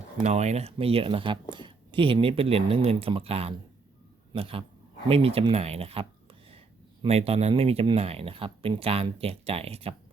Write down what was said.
น้อยนะไม่เยอะนะครับ ที่เห็นนี้เป็นเหรียญเนื้อเงินกรรมการ นะครับ ไม่มีจำหน่ายนะครับ ในตอนนั้นไม่มีจำหน่ายนะครับ เป็นการแจกจ่ายให้กับ